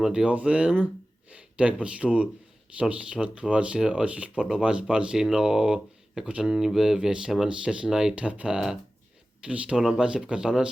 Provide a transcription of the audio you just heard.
Mediowym. Tak po prostu chcą próbować się ojciec podobać bardziej, no, jako ten niby, wiecie, mężczyzna itp. Jest to nam bardziej pokazane.